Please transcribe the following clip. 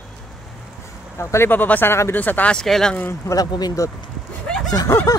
Actually, bababa sana kami dun sa taas, kaya lang walang pumindot. So,